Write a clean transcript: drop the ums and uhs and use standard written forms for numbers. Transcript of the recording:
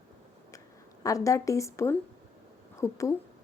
ಅರ್ಧ tea spoon ಉಪ್ಪು.